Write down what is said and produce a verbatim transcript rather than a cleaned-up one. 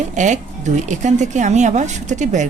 এক দুই, এখান থেকে আমি আবার সুতাটি বের।